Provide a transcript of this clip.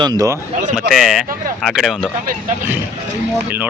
ಒಂದು ಮತ್ತೆ ಆ ಕಡೆ ಒಂದು. ಇಲ್ಲಿ.